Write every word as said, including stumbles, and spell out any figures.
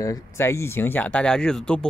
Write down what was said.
在疫情下，大家日子都不。